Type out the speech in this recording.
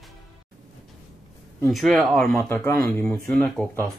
Ինչու է արմատական ընդդիմությունը կոպտացնում։